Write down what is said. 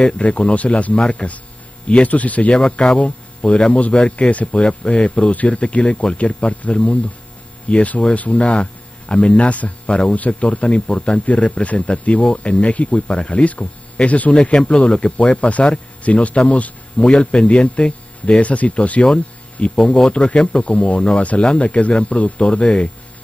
Reconoce las marcas. Y esto, si se lleva a cabo, podríamos ver que se podría producir tequila en cualquier parte del mundo. Y eso es una amenaza para un sector tan importante y representativo en México y para Jalisco. Ese es un ejemplo de lo que puede pasar si no estamos muy al pendiente de esa situación. Y pongo otro ejemplo como Nueva Zelanda, que es gran productor de